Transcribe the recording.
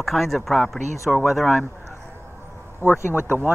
Kinds of properties, or whether I'm working with the one.